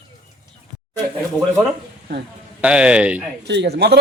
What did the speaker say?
বগলে করো। এই। ঠিক আছে, মাথা।